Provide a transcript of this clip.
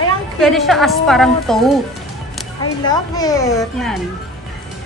Pwede siya as parang tote. I love it. Yan.